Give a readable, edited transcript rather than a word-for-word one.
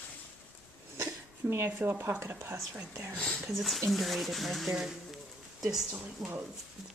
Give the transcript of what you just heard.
For me, I feel a pocket of pus right there because it's indurated right there distally. Well, it's